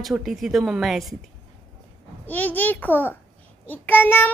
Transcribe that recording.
छोटी थी तो मम्मा ऐसी थी। ये देखो, इसका नाम।